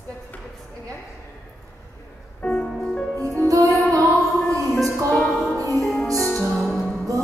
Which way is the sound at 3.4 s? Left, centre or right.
Right.